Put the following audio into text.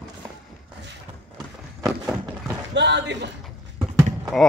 ناضي.